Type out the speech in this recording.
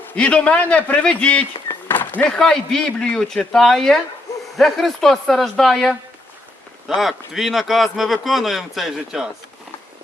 І до мене приведіть, нехай Біблію читає, де Христос се рождає. Так, твій наказ ми виконуємо в цей же час.